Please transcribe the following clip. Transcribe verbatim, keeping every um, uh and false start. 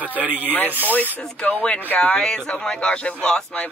For thirty years. My voice is going, guys. Oh my gosh, I've lost my